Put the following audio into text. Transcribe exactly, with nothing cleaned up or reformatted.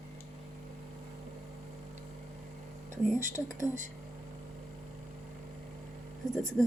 Tu jeszcze ktoś. Zdecydowanie.